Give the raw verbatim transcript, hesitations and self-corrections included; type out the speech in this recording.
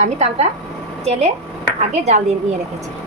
আমি তালটা চেলে আগে জাল দিয়ে নিয়ে রেখেছি।